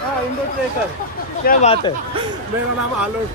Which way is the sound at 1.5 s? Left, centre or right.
Centre.